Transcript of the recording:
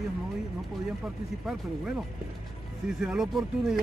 Ellos no podían participar, pero bueno, si se da la oportunidad.